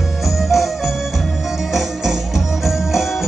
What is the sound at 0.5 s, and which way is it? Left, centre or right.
Music, centre.